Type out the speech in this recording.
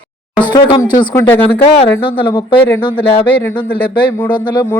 first రకం చూసుకుంటే కనుక 230, 250, 270, 300,